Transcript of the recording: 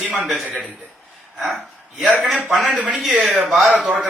சீமான் பேச்ச கேட்டுக்கிட்டு. ஏற்கனவே 12 மணிக்கு பாரை திறக்கிற.